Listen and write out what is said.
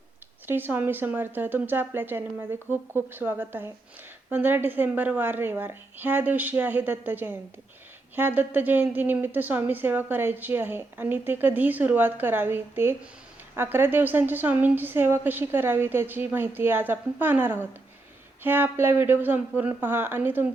श्री स्वामी समर्थ. तुमचं आपल्या चॅनलमध्ये खूप खूप स्वागत आहे. 15 डिसेंबर वार रविवार, ह्या दिवशी आहे दत्त जयंती. ह्या दत्त जयंतीनिमित्त स्वामी सेवा करायची आहे आणि ते कधी सुरुवात करावी, ते 11 दिवसांची स्वामींची सेवा कशी करावी त्याची माहिती आज आपण पाहणार आहोत. ह्या आपला व्हिडिओ संपूर्ण पहा आणि तुमच्या.